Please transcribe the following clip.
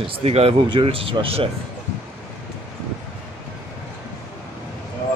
Stigao je Vuk Đuričić, vaš šef.